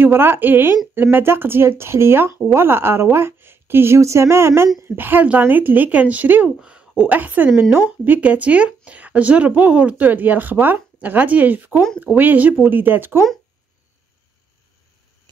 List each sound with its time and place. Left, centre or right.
0.0 s a woman's voice: right
4.8 s speech: right
6.6 s a sound: centre
7.0 s speech: right